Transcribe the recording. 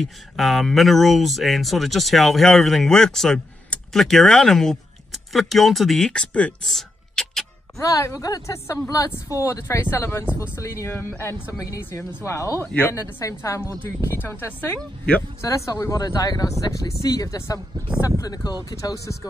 minerals, and sort of just how everything works. So flick you around and we'll flick you onto the experts. Right, we're going to test some bloods for the trace elements, for selenium and some magnesium as well. Yep. And at the same time, we'll do ketone testing. Yep. So that's what we want to diagnose, is actually see if there's some subclinical ketosis going